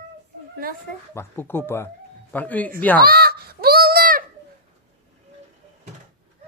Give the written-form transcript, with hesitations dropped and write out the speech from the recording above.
Nasıl? Bak bu kupa. Bak bir an. Buldum.